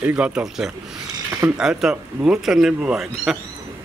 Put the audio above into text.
И готовьте. Это лучше не бывает.